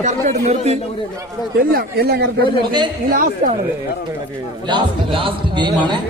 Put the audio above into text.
കറക്റ്റായിട്ട് നിർത്തി, എല്ലാം കറക്റ്റായിട്ട് നിർത്തി. ലാസ്റ്റ് ആണ്. ലാസ്റ്റ് ഗെയിമാണ്.